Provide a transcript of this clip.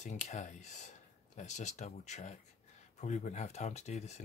In case, let's just double check. Probably wouldn't have time to do this in